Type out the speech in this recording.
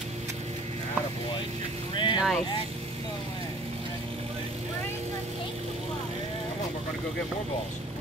Attaboy. Nice. Where are you gonna take the ball? Come on, we're gonna go get more balls.